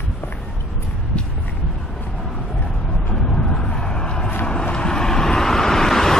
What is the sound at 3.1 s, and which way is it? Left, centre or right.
Vehicle, centre.